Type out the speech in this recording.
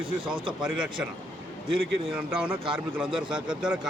సంస్థ పరిరక్షణ. దీనికి నేను అంటా ఉన్నా, కార్మికులందరూ సహకరించాలి.